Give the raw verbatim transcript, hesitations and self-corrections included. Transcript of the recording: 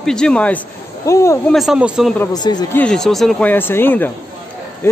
Demais. Vou começar mostrando pra vocês aqui, gente, se você não conhece ainda.